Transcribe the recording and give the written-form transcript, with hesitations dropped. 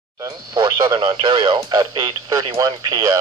For Southern Ontario at 8:31 p.m.